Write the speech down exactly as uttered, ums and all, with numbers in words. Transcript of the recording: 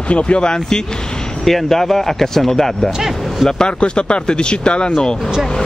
Pochino più avanti e andava a Cassano d'Adda. Certo. La par- questa parte di città l'hanno Certo.